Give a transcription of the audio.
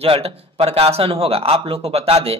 Result प्रकाशन होगा। आप लोग को बता दें।